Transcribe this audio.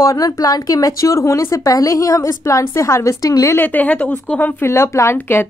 Corner plant के mature होने से पहले ही हम इस प्लांट से हार्वेस्टिंग ले लेते हैं तो उसको हम फिलर प्लांट कहते।